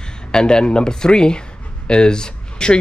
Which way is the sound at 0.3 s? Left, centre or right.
Left.